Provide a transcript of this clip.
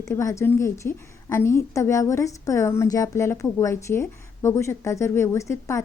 ते भाजून घ्यायची आणि तव्यावरच म्हणजे आपल्याला फुगवायची आहे. बघू शकता, जर व्यवस्थित.